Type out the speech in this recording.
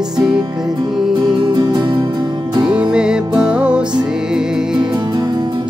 से कहीं धीमे पाँव से।